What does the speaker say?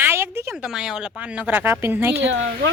આ એક દી કેમ તમે અહીંયા ઓલા પાન નકરા કાપીને નાખ્યા?